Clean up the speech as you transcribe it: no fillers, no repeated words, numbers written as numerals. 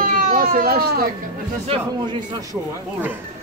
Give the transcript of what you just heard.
Moi, c'est la steak. Attention, il faut manger ça chaud. Hein. Oh là.